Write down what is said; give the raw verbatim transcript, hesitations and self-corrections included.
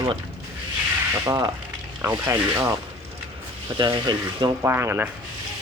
หมด แล้วก็เอาแผ่นนี้ออก ก็จะเห็นช่วงกว้างอะนะ